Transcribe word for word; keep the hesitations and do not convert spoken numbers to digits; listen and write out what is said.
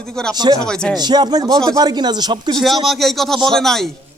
করে আপনারা সবাই চেনেন। সে আপনাকে বলতে পারে কিনা যে সবকিছু সে আমাকে এই কথা বলে নাই।